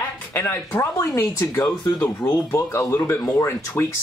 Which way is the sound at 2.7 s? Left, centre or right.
Left.